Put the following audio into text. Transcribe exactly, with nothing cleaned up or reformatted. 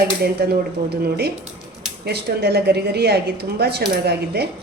ಆಗಿದೆ ಅಂತ ನೋಡ್ಬೋದು. ನೋಡಿ, ಎಷ್ಟೊಂದೆಲ್ಲ ಗರಿ ಗರಿಯಾಗಿ ತುಂಬ ಚೆನ್ನಾಗಾಗಿದೆ.